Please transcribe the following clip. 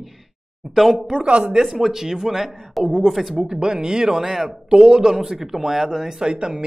Então, por causa desse motivo, né, o Google e o Facebook baniram, né, todo anúncio de criptomoeda, né, isso aí também.